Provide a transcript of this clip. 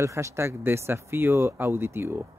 El hashtag desafío auditivo.